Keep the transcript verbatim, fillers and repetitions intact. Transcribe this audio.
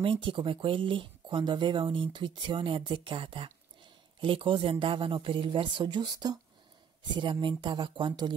Momenti come quelli, quando aveva un'intuizione azzeccata e le cose andavano per il verso giusto, si rammentava quanto gli.